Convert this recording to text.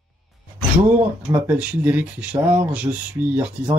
Bonjour, je m'appelle Childéric Richard, je suis artisan